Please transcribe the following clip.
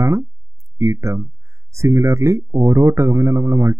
ആണ് ഈ term. Similarly ഓരോ ടേമിനെ നമ്മൾ